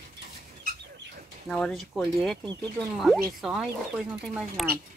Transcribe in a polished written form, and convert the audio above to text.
Na hora de colher, tem tudo numa vez só e depois não tem mais nada.